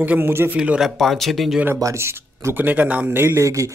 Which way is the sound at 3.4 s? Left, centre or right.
Right.